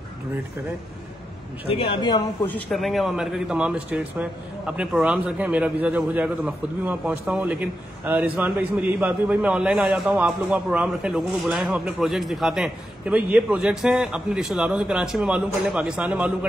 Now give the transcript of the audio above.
Donate करें। देखिए, अभी हम कोशिश कर रहे हैं कि हम अमेरिका की तमाम स्टेट्स में अपने प्रोग्राम्स रखें। मेरा वीज़ा जब हो जाएगा तो मैं खुद भी वहाँ पहुँचता हूँ। लेकिन रिजवान भाई, इसमें यही बात हुई, भाई मैं ऑनलाइन आ जाता हूँ, आप लोग वहाँ प्रोग्राम रखें, लोगों को बुलाएं, हम अपने प्रोजेक्ट्स दिखाते हैं कि भाई ये प्रोजेक्ट्स हैं, अपने रिश्तेदारों से कराची में मालूम कर लें, पाकिस्तान में मालूम कर।